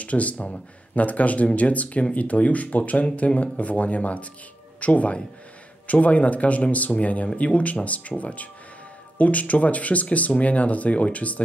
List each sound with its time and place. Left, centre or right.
0.0 s speech: left